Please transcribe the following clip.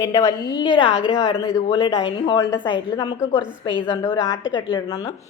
എന്റെ വലിയൊരു ആഗ്രഹമായിരുന്നു ഇതുപോലെ ഡൈനിങ് ഹാളിന്റെ സൈഡിൽ നമുക്ക് കുറച്ച് സ്പേസ് ഉണ്ട്, ഒരു ആട്ടുകട്ടിലിടണമെന്ന്.